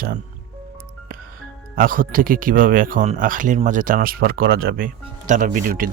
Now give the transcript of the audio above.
চান আখর থেকে কিভাবে এখন আখলির মাঝে ট্রান্সফার করা যাবে, তারা ভিডিওটি।